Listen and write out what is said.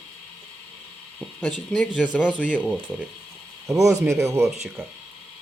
Значить, в них вже зразу є отвори. Розміри горщика.